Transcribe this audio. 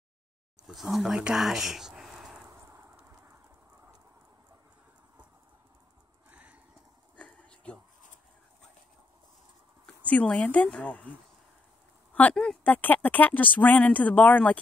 Oh my gosh. Is he landing? No, he's hunting? The cat just ran into the barn like